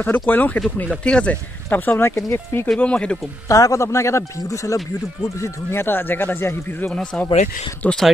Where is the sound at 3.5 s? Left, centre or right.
Left.